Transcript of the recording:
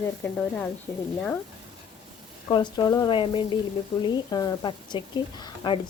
ചേർക്കേണ്ട ഒരാവശ്യമില്ല. കൊളസ്ട്രോൾ കുറയാൻ വേണ്ടി ഇലിമ്പിപ്പുളി പച്ചയ്ക്ക് അടിച്ച്.